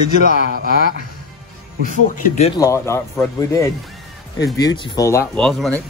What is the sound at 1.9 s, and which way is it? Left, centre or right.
Speech, left.